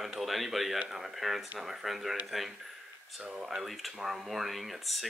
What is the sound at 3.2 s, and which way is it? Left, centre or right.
Speech, centre.